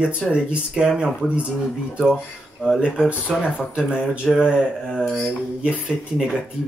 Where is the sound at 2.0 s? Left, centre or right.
Centre.